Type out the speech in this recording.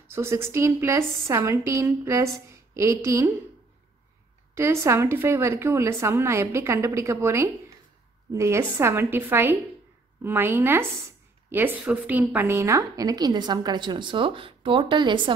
So 16 plus 17 plus 18 till 75 வரைக்கும் உள்ள some நான் எப்படி கண்டுபிடிக்க போகிறேன்? இந்த S75 minus S15 பண்ணேன்னா எனக்கு இந்த சம் கிடச்சிரும். So total S.